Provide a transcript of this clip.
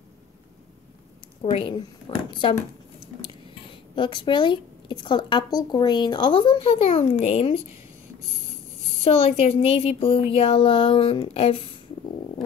Green one. So it looks really, it's called apple green. All of them have their own names. So like there's navy blue, yellow, and